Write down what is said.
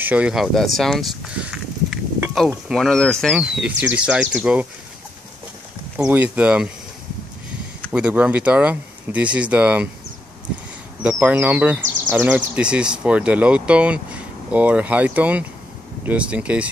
Show you how that sounds. Oh, one other thing, if you decide to go with the Grand Vitara, this is the part number. I don't know if this is for the low tone or high tone, just in case.